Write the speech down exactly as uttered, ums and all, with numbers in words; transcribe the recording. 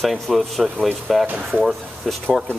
Same fluid circulates back and forth. This torque